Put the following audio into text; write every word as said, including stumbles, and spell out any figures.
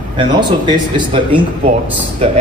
And also this is the ink box, the